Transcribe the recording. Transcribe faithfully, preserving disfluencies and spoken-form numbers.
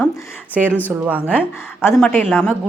சேரும்னு சொல்லுவாங்க. அது மட்டும் இல்லாமல்.